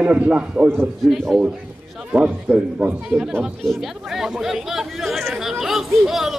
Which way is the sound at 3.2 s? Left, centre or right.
Centre.